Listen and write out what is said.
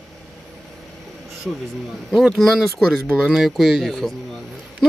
Що ви знімали? Ну от в мене скорість була, на яку я Де ви їхав. знімали? Ну,